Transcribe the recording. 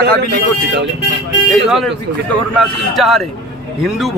টাকা বিলি করছিল, এই ধরনের বিক্ষিপ্ত ঘটনা আছে। ইটাহারে হিন্দু।